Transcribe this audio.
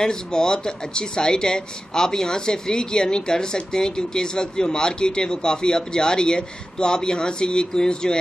Friends बहुत अच्छी site है, आप यहाँ से फ्री की अर्निंग कर सकते हैं क्योंकि इस वक्त जो मार्केट है वो काफ़ी अप जा रही है। तो आप यहाँ से ये क्वींस जो है।